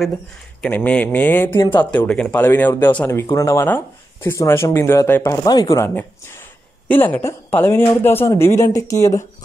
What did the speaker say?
හරිද? කියන්නේ මේ තියෙන තත්ත්වය උඩ, කියන්නේ පළවෙනි අවුරුද්දේ අවසානයේ විකුණනවා නම් 33.075 තමයි විකුණන්නේ. ඊළඟට පළවෙනි අවුරුද්දේ අවසාන ඩිවිඩන්ඩ් එක කීයද?